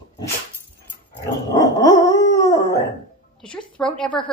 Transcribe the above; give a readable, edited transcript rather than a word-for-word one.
Does your throat ever hurt?